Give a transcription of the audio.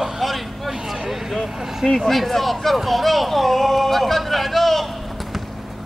Sì, sì.